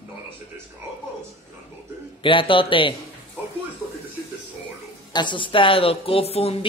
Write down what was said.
Nada se te escapa, ¿o sí, grandote? Gratote. Apuesto a que te sientes solo. Asustado, confundido.